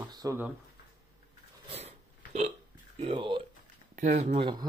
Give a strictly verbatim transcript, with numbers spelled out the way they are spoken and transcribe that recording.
Szudom. Joj, kezd magam.